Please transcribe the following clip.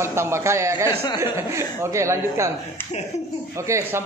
Tambah kaya ya, guys. Oke, lanjutkan. Oke.